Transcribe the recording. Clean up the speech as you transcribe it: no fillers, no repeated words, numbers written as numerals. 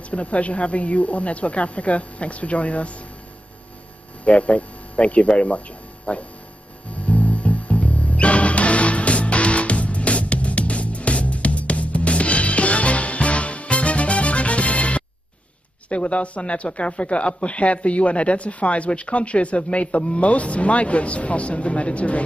It's been a pleasure having you on Network Africa. Thanks for joining us. Yeah, thank you very much. Bye. Stay with us on Network Africa. Up ahead, the UN identifies which countries have made the most migrants crossing the Mediterranean.